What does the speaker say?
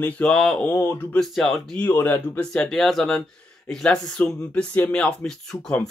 Nicht, ja, oh, du bist ja die oder du bist ja der, sondern ich lasse es so ein bisschen mehr auf mich zukommen.